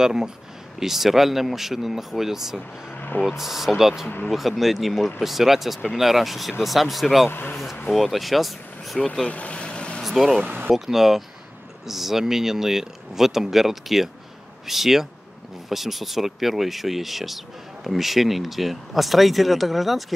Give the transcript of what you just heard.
Казармах и стиральные машины находятся. Вот, солдат в выходные дни может постирать. Я вспоминаю, раньше всегда сам стирал. Вот, а сейчас все это здорово. Окна заменены в этом городке все. В 841 еще есть сейчас помещение, где... А строители это гражданские?